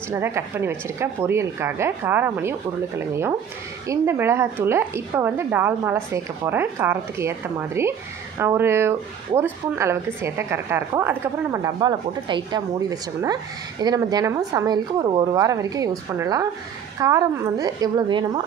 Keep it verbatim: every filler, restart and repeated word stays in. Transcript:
சின்னதாக கட் பண்ணி வச்சுருக்கேன் பொரியலுக்காக காராமணியும் உருளைக்கிழங்கையும். இந்த மிளகாத்தூளை இப்போ வந்து டால்மால சேர்க்க போகிறேன். காரத்துக்கு ஏற்ற மாதிரி ஒரு ஒரு ஸ்பூன் அளவுக்கு சேர்த்தா கரெக்டாக இருக்கும். அதுக்கப்புறம் நம்ம டப்பாவில் போட்டு டைட்டாக மூடி வச்சோம்னா இது நம்ம தினமும் சமையலுக்கு ஒரு ஒரு வாரம் வரைக்கும் யூஸ் பண்ணலாம். காரம் வந்து எவ்வளோ வேணுமோ.